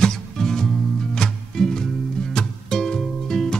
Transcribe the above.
(no speech)